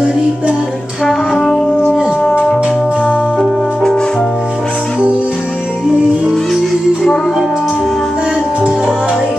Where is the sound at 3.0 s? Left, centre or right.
Centre.